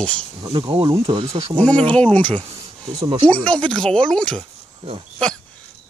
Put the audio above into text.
Hat eine graue Lunte, das ist ja schon mal. Und noch mit grauer Lunte. Das ist immer schön. Und noch mit grauer Lunte. Ja.